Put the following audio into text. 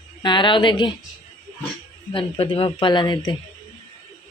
हा, राहू दे, घे. गणपती बाप्पाला देते.